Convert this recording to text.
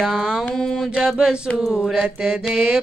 जाऊं जब सूरत।